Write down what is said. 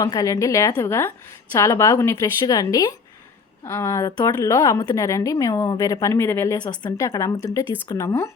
వంకాయలు అండి, లేతగా చాలా బాగున్నాయి, ఫ్రెష్గా అండి. తోటల్లో అమ్ముతున్నారండి. మేము వేరే పని మీద వెళ్ళేసి వస్తుంటే అక్కడ అమ్ముతుంటే తీసుకున్నాము.